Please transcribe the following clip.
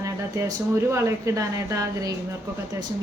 അത്യാവശ്യം ഒരു വളയൊക്കെ ഇടാനായിട്ട് ആഗ്രഹിക്കുന്നവർക്കൊക്കെ അത്യാവശ്യം.